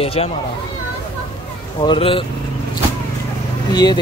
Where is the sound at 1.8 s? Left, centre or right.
Centre.